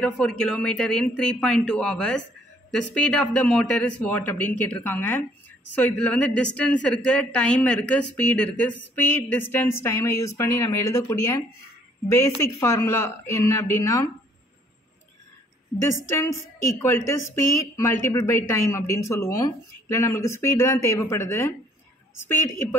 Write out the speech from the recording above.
4 kilometer in 3.2 hours. The speed of the motor is what அப்படின்னு கேட்டிருக்காங்க. So இதில் வந்து டிஸ்டன்ஸ் இருக்குது, டைம் இருக்குது, ஸ்பீடு இருக்குது. ஸ்பீட், டிஸ்டன்ஸ், டைமை யூஸ் பண்ணி நம்ம எழுதக்கூடிய பேசிக் ஃபார்முலா என்ன அப்படின்னா distance equal to speed multiple by time அப்படின்னு சொல்லுவோம். இல்லை நம்மளுக்கு ஸ்பீடு தான் தேவைப்படுது. ஸ்பீட் இப்போ.